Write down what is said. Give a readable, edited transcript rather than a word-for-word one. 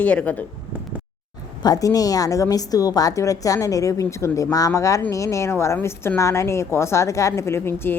ఎరుగదు. పతిని అనుగమిస్తూ పాతివ్రత్యాన్ని నిరూపించుకుంది. మామగారిని నేను వరం ఇస్తున్నానని కోశాధికారిని పిలిపించి.